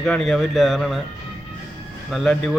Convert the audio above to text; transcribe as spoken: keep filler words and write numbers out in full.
കാണിക്കാൻ പറ്റില്ല, കാരണമാണ് നല്ല അടിപൊളി.